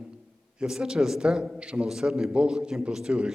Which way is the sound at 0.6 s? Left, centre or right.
Centre.